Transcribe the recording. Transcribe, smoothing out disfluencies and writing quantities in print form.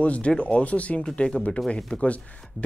Did also seem to take a bit of a hit because